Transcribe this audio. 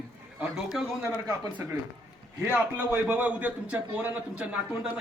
डोक्यावर घेऊन जाणार का आपण सगळे? हे आपलं वैभव आहे. उद्या तुमच्या पोरांना, तुमच्या नातवंडांना.